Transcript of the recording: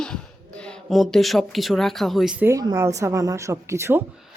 মধ্যে সব কিছু রাখা হয়েছে, মাল সাবানা সব কিছু।